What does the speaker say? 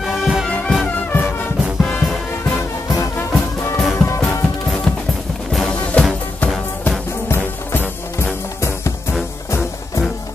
(no speech)